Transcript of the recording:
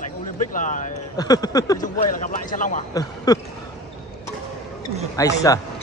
Đánh Olympic là Lee Chong Wei là gặp lại Chen Long à? Ai xa.